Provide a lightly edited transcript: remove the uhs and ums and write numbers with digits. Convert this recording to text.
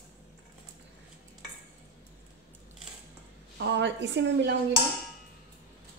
और इसी में मिलाऊंगी मैं।